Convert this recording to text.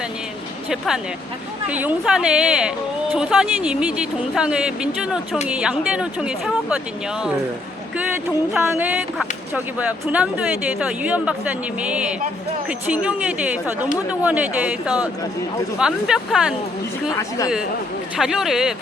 재판을 그 용산에 조선인 이미지 동상을 민주노총이 양대노총이 세웠거든요. 예. 그 동상을 저기 뭐야 군함도에 대해서 유현 박사님이 그 징용에 대해서 노무동원에 대해서 완벽한 그 자료를.